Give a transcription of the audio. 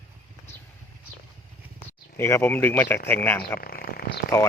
นี่ครับผมดึงมาจากแทงน้ำครับ ท่อ